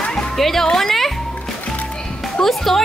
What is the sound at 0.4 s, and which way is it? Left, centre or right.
Speech, centre.